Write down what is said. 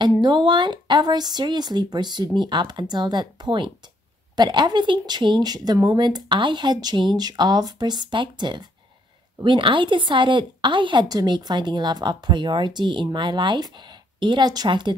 And no one ever seriously pursued me up until that point. But everything changed the moment I had change of perspective. When I decided I had to make finding love a priority in my life, it attracted